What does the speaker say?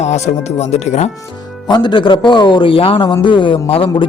ஆசிரமத்துக்கு வந்துட்டு இருக்கிறான். வந்துட்டு இருக்கிறப்போ ஒரு யானை வந்து மதம் பிடிச்சி.